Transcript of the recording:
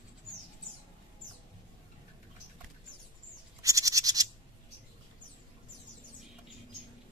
(no speech)